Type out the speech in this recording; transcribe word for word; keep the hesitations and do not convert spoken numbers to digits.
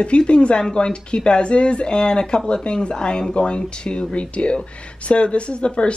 A few things I'm going to keep as is and a couple of things I am going to redo. So this is the first